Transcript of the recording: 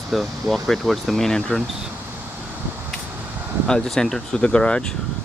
The walkway towards the main entrance. I'll just enter through the garage.